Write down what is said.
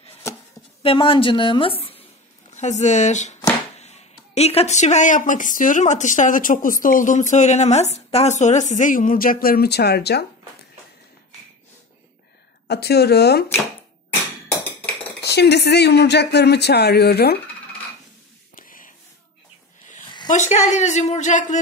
Ve mancınığımız hazır. İlk atışı ben yapmak istiyorum. Atışlarda çok usta olduğum söylenemez. Daha sonra size yumurcaklarımı çağıracağım. Atıyorum. Şimdi size yumurcaklarımı çağırıyorum. Hoş geldiniz yumurcaklarım.